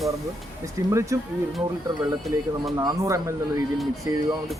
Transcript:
പറയുന്നത്. ഈ സ്റ്റിംറിച്ചും ഈ 200 ലിറ്റർ വെള്ളത്തിലേക്ക് നമ്മൾ 400 ml എന്നുള്ള രീതിയിൽ മിക്സ് ചെയ്യുക.